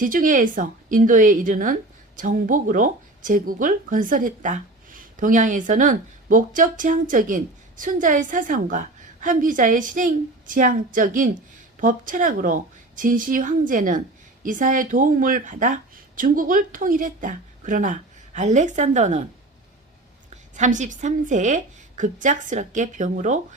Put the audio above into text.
지중해에서 인도에 이르는 정복으로 제국을 건설했다. 동양에서는 목적지향적인 순자의 사상과 한비자의 실행지향적인 법 철학으로 진시 황제는 이사의 도움을 받아 중국을 통일했다. 그러나 알렉산더는 33세에 급작스럽게 병으로